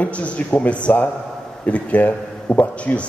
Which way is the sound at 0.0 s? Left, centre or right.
Left.